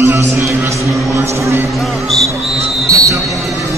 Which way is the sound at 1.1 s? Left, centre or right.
Right.